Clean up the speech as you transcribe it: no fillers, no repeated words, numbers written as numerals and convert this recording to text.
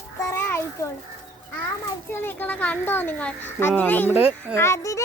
ഇത്രേ ആയിട്ടുള്ളൂ. ആ മരിച്ചു നിൽക്കണ കണ്ടോ നിങ്ങൾ? നമ്മുടെ അതിനെ.